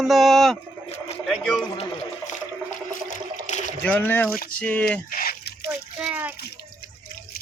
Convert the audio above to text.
Thank you. জল নেওয়া হচ্ছে।